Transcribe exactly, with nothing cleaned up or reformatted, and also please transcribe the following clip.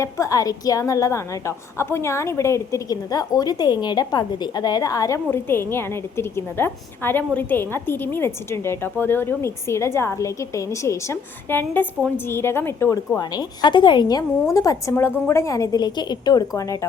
അരപ്പ് അരയ്ക്കുക എന്നുള്ളതാണ് കേട്ടോ. അപ്പോൾ ഞാനിവിടെ എടുത്തിരിക്കുന്നത് ഒരു തേങ്ങയുടെ പകുതി, അതായത് അരമുറി തേങ്ങയാണ് എടുത്തിരിക്കുന്നത്. അരമുറി തേങ്ങ തിരുമി വെച്ചിട്ടുണ്ട് കേട്ടോ. അപ്പോൾ അതൊരു മിക്സിയുടെ ജാറിലേക്ക് ഇട്ടതിന് ശേഷം രണ്ട് സ്പൂൺ ജീരകം ഇട്ട് കൊടുക്കുവാണേ. അത് കഴിഞ്ഞ് മൂന്ന് പച്ചമുളകും കൂടെ ഞാനിതിലേക്ക് ഇട്ട് കൊടുക്കുവാണ് കേട്ടോ.